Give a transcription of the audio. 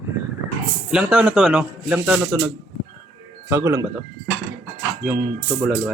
Ilang taon na to ano? Ilang taon na to bago lang ba to? Yung bulaluhan?